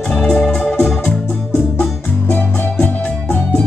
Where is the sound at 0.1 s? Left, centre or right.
Centre.